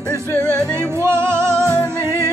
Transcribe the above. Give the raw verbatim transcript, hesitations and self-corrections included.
Is there anyone here?